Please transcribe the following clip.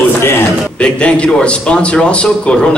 Dan. Big thank you to our sponsor also, Corona.